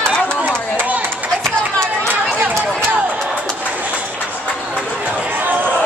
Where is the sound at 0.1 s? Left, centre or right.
Centre.